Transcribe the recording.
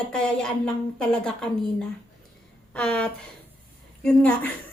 Nagkayayaan lang talaga kanina. At yun nga.